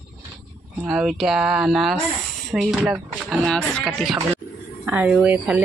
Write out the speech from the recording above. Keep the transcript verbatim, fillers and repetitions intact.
আৰু এতিয়া আনাৰস, এইবিলাক আনাৰস কাটি খাবলৈ। আৰু এইফালে।